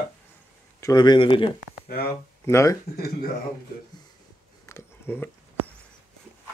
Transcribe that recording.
Do you want to be in the video? No. No? No, I'm good. All right.